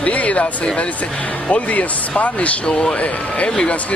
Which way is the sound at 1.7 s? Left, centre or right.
Left.